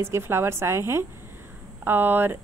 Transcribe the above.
के फ्लावर्स आए हैं। और।